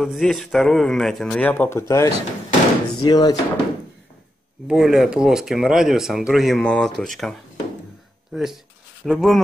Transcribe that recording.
Вот здесь вторую вмятину я попытаюсь сделать более плоским радиусом, другим молоточком. То есть любым.